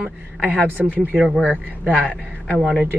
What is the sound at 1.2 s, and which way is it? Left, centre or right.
Speech, centre.